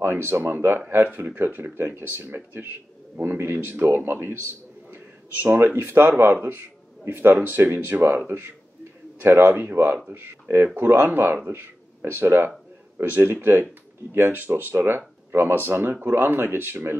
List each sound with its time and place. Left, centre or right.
0.0 s speech: right
4.9 s a man's voice: right